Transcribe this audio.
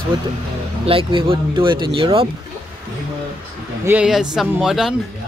Like we would do it in Europe. Here is some modern.